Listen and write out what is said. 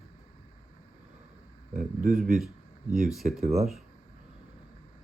Düz bir yiv seti var.